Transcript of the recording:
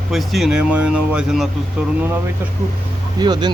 Постійно, я маю на увазі на ту сторону на витяжку. І один.